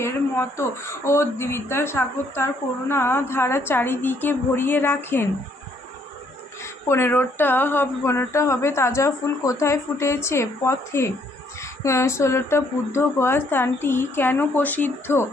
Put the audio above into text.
মতো ও বিদ্যাসাগর তার করুণা ধারা চারিদিকে ভরিয়ে রাখেন। 15টা হবে তাজা ফুল কোথায় ফুটেছে? পথে। 16টা বুদ্ধগয়া স্থানটি কেন প্রসিদ্ধ?